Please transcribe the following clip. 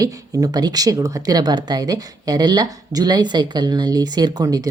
ಇನ್ನು ಪರೀಕ್ಷೆಗಳು ಹತ್ತಿರ ಬರ್ತಾ ಇದೆ. ಯಾರೆಲ್ಲ ಜುಲೈ ಸೈಕಲ್ನಲ್ಲಿ ಸೇರ್ಕೊಂಡಿದ್ದೀರೋ.